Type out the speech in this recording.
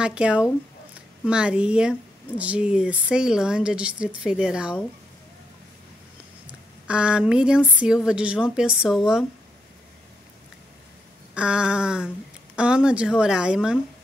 Raquel Maria, de Ceilândia, Distrito Federal. A Miriam Silva, de João Pessoa. A Ana, de Roraima.